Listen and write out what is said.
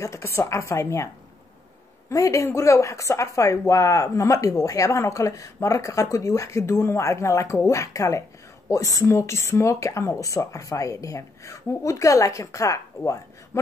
Hadda kasoo carfay miyaa? May dheheen gurigaa waxaa kasoo carfayo waa nama dhibo waxyaabahan oo kale mararka qaarkood iyo wax ka duwan waa aragnaa, laakiin waa wax kale oo smoky smoky camal usoo carfaayay dheheen. Wuu udgaa laakiin qaac waa.